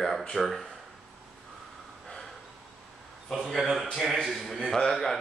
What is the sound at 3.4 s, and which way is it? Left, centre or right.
Speech, centre.